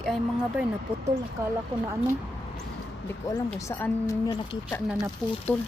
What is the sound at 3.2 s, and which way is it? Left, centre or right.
A woman's voice, centre.